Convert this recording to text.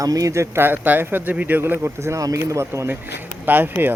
আমি যে তায়েফের যে ভিডিওগুলো করতেছিলাম, আমি কিন্তু বর্তমানে তায়েফে।